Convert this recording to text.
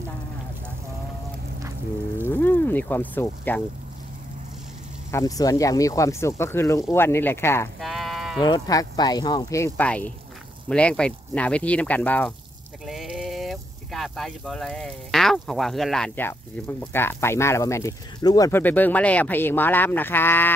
มีความสุขจัง ทำสวนอย่างมีความสุขก็คือลุงอ้วนนี่แหละค่ะ ค่ะ รดผักไป ฮ้องเพลงไป มื้อแลงไปหน้าเวทีนำกันบ่ จักแล้ว สิกล้าไปอยู่บ่แล เอ้า เขาว่าเฮือนหลานเจ้า สิบ่กล้าไปมาแล้วบ่แม่นติ ลุงอ้วนเพิ่นไปเบิ่งมาแล้ว พระเอกหมอลำนะคะ